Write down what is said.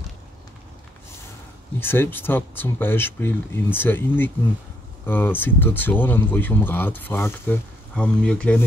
Ich selbst habe zum Beispiel in sehr innigen Situationen, wo ich um Rat fragte, haben mir kleine